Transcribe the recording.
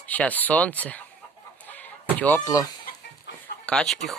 Сейчас сонце, тепло, качки.